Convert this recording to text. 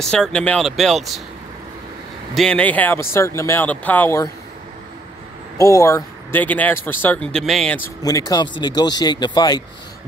A certain amount of belts, then they have a certain amount of power, or they can ask for certain demands when it comes to negotiating the fight.